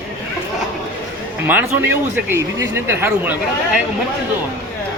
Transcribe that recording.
માણસોને એવું છે કે વિદેશની અંદર સારું મળે, બરાબર? આ એક મરચી જોવો.